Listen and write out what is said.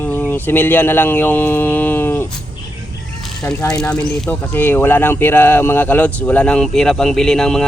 Similya na lang yung sansahin namin dito kasi wala nang pira, mga kalods, wala nang pira pang bili ng mga